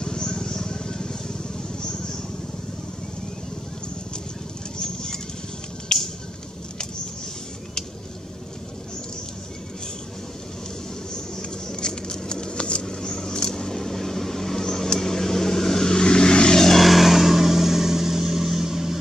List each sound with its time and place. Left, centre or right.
0.0 s vehicle: left
4.7 s patter: left
5.9 s a sound: left
11.1 s a sound: centre; by 12.8 s left
12.8 s vehicle: centre
16.8 s vehicle: centre